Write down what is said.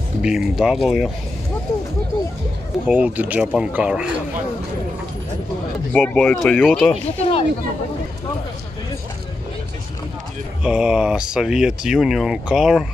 BMW. Old Japan car. Bye-bye Toyota. Soviet Union car.